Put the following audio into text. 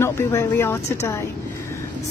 Not be where we are today.